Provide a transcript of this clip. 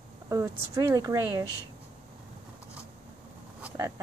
Oh, it's really grayish. But